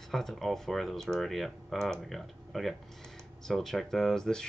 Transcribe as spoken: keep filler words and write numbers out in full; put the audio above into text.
Thought that all four of those were already up. Oh my god. Okay. So we'll check those. This